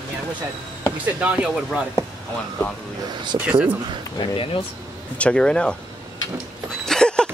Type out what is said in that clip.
Man, I wish I. You said Don Julio, I would have brought it. I want Don Julio. Approved? McDaniels? Check it right now.